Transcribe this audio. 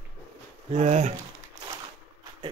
Yeah.